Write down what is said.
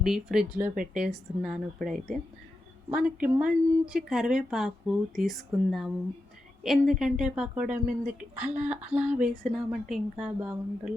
Deep ఫ్రిడ్జ్లో పెట్టేస్తున్నాను. ఇప్పుడైతే మనకి మంచి కరివేపాకు తీసుకుందాము. ఎందుకంటే పకోడా మీదకి అలా అలా వేసినామంటే ఇంకా బాగుంటుంది.